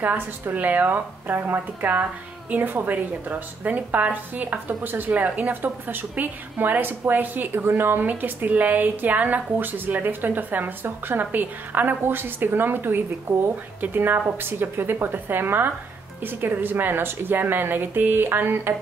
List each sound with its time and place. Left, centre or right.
0.0 s speech: right